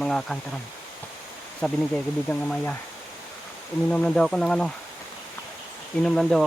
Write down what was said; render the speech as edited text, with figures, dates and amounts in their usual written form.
Mga kantaran. Sabi ni kay kaibigang Amaya, uminom lang daw ako ng ano, inom lang daw.